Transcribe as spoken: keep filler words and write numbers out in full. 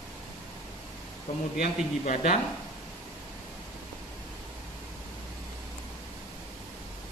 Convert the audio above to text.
Kemudian tinggi badan.